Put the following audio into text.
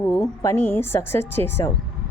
పని సక్సెస్ చేశావు.